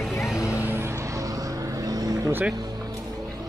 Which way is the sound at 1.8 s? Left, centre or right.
Right.